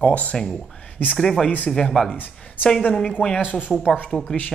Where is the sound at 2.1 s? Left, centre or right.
Left.